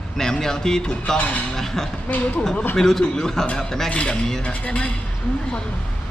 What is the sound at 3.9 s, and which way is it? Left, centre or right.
Speech, left.